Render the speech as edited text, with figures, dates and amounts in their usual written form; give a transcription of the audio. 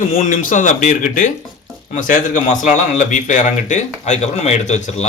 3 நிமிஷம் அது அப்படியே இருக்கட்டு. நம்ம சேர்த்துருக்க மசாலாலாம் நல்லா பீஃபில் இறங்கிட்டு அதுக்கப்புறம் நம்ம எடுத்து வச்சிடலாம்.